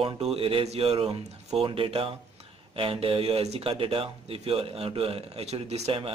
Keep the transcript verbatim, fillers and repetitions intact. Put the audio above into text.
Want to erase your um, phone data and uh, your S D card data, if you uh, to, uh, actually this time.